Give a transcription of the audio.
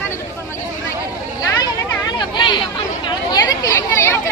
எதுக்கு எங்களை?